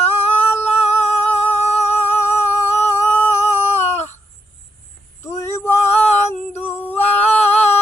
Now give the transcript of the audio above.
তুই বন্ধুয়া।